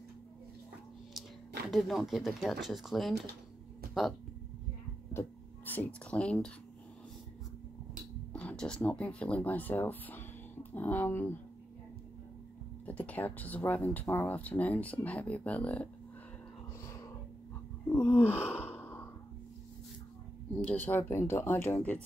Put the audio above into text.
I did not get the couches cleaned, but the seats cleaned. I've just not been feeling myself. But the couch is arriving tomorrow afternoon, so I'm happy about that. I'm just hoping that I don't get